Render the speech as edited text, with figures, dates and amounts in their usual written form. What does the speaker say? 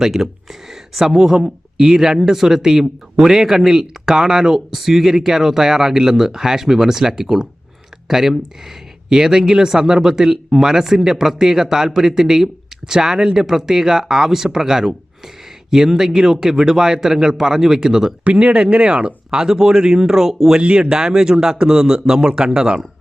ഉണ്ടെങ്കിലും സമൂഹം ഈ രണ്ട് സ്വരത്തെയും ഒരേ കണ്ണിൽ കാണാനോ സ്വീകരിക്കാനോ തയ്യാറാകില്ലെന്ന് ഹാഷ്മി മനസ്സിലാക്കിക്കോളൂ. കാര്യം ഏതെങ്കിലും സന്ദർഭത്തിൽ മനസ്സിന്റെ പ്രത്യേക താല്പര്യത്തിന്റെയും ചാനലിന്റെ പ്രത്യേക ആവശ്യപ്രകാരവും എന്തെങ്കിലുമൊക്കെ വിടുവായത്തരങ്ങൾ പറഞ്ഞു വയ്ക്കുന്നത് പിന്നീട് എങ്ങനെയാണ് അതുപോലൊരു ഇൻട്രോ വലിയ ഡാമേജ് ഉണ്ടാക്കുന്നതെന്ന് നമ്മൾ കണ്ടതാണ്.